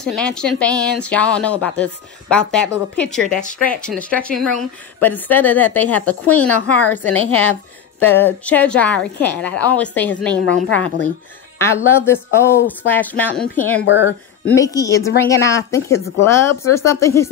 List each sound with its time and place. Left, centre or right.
0.0 s speech: centre
7.2 s a woman's voice: left
8.2 s speech: centre
13.8 s speech: left
14.4 s speech: centre